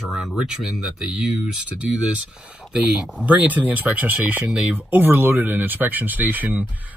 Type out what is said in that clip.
Around Richmond that they use to do this. They bring it to the inspection station. They've overloaded an inspection station.